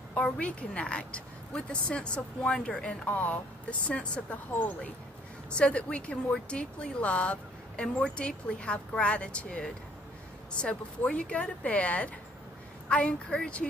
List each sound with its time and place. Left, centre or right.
0.1 s a woman's voice: left